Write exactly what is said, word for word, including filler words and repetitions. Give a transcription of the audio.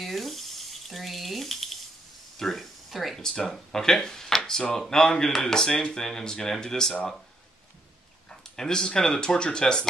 Two, three, Three. Three. It's done. Okay? So now I'm gonna do the same thing. I'm just gonna empty this out. And this is kind of the torture test.